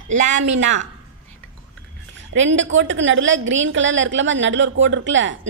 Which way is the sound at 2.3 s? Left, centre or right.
Right.